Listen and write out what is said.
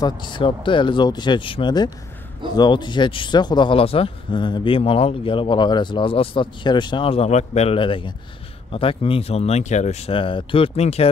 Chiqibdi, hali zavod ishga tushmadi. Zavod ishga tushsa, xudo xolasa, bemalol kelib olaverasizlar. Hozir остатки короче dan arzonroq beriladi ekan. А так 1000 so'mdan короче, 4000.